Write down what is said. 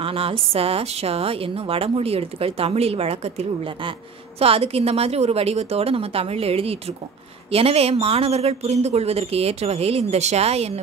ஆனால் ச, ஷ என்னும் வடமொழி எழுத்துக்கள் தமிழில் வழக்கத்தில் உள்ளன. ஸோ அதுக்கு இந்த மாதிரி ஒரு வடிவத்தோடு நம்ம தமிழில் எழுதிட்டுருக்கோம். எனவே மாணவர்கள் புரிந்து கொள்வதற்கு ஏற்ற வகையில் இந்த ஷ என்னும்